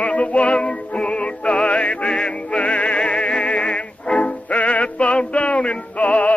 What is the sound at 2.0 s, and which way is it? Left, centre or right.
Music, left.